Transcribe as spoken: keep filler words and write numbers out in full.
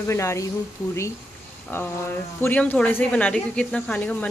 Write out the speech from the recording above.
मैं बना रही हूँ पूरी, और पूरी हम थोड़े से ही बना रहे हैं क्योंकि इतना खाने का मन।